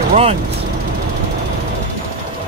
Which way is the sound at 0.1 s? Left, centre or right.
Right.